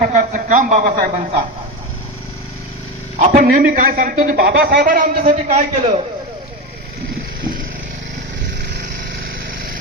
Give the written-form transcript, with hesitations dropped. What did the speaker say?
प्रकारचं काम बाबासाहेबांचं आहे. आपण नेहमी काय सांगतो की बाबासाहेबांनी आमच्यासाठी काय केलं?